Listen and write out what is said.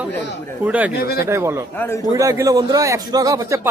20 টাকা কিলো, সেটাই বলো। 20 টাকা কিলো বন্ধুরা, 100 টাকা হচ্ছে।